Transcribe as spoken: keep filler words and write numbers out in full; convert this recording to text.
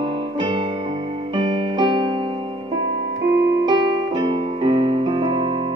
(no speech)